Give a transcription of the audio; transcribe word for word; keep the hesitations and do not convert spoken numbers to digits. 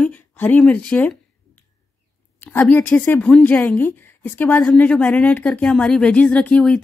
हरी मिर्चें। अब ये अच्छे से भुन जाएंगी। इसके बाद हमने जो मैरिनेट करके हमारी वेजीज रखी हुई।